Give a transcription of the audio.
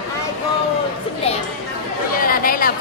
Hai cô xinh đẹp. Bây giờ là đây là.